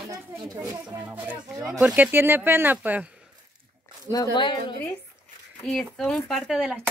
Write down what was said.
Mi nombre es Jonathan. ¿Por qué tiene pena, pues? Me voy al gris y son parte de las